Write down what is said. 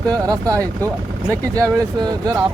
रस्ता आहे तो नक्कीच यावेळेस जर.